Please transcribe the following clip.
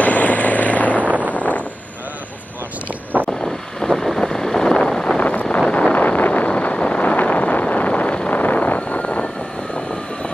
(no speech)